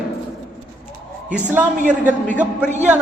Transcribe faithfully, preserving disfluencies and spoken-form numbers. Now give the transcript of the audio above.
இஸ்லாமியர்கள் மிகப்பெரிய.